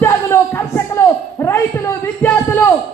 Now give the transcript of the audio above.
ఉద్యోగులు, కర్షకులు, రైతులు, విద్యార్థులు.